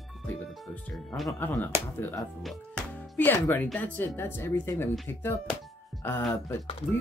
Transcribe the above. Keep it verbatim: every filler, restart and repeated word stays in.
Complete with a poster. I don't, I don't know. I have to, I have to look. But yeah, everybody, that's it. That's everything that we picked up. Uh, but we.